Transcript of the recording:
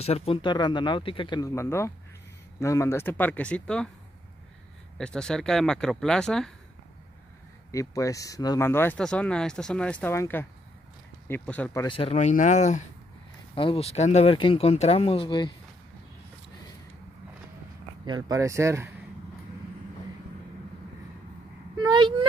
Tercer punto de Randonáutica que nos mandó. Nos mandó este parquecito. Está cerca de Macroplaza. Y pues nos mandó a esta zona de esta banca. Y pues al parecer no hay nada. Vamos buscando a ver qué encontramos, güey. Y al parecer no hay